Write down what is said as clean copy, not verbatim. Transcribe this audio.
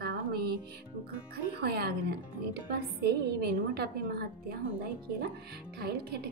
ආවා මේ මොකක් හරි හොයාගෙන. ඊට පස්සේ ඒ වෙනුවට අපේ මහත්තයා හොඳයි කියලා ටයිල් කැට.